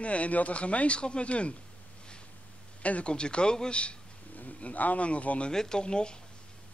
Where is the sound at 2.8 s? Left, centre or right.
Left.